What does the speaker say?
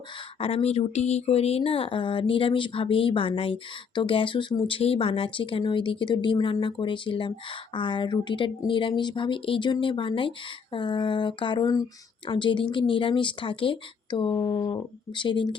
আর আমি রুটি করি না, নিরামিষভাবেই বানাই। তো গ্যাস উস মুছেই বানাচ্ছি, কেন ওইদিকে তো ডিম রান্না করেছিলাম। আর রুটিটা নিরামিষভাবে এই জন্যে বানাই, কারণ যেদিনকে নিরামিষ থাকে তো সেদিনকে।